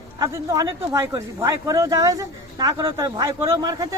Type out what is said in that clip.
আর কিন্তু অনেক তো ভয় করেছি, ভয় করেও যাওয়া হয়েছে, না করেও তার ভয় করেও মার খেতে।